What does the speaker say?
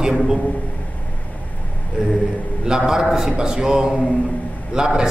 Tiempo, la participación, la presencia.